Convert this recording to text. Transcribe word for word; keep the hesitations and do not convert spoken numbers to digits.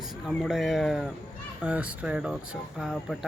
നമ്മുടെ stray dogs, പാവപ്പെട്ട.